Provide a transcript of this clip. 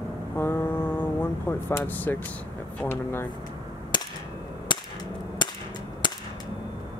1.56 at 409.